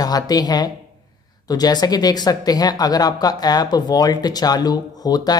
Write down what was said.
चाहते हैं। तो जैसा कि देख सकते हैं, अगर आपका ऐप वॉल्ट चालू होता